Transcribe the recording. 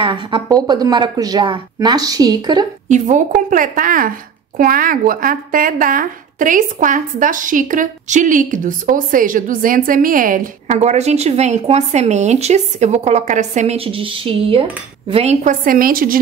A polpa do maracujá na xícara e vou completar com água até dar 3/4 da xícara de líquidos, ou seja, 200 ml. Agora a gente vem com as sementes, eu vou colocar a semente de chia, vem com a semente de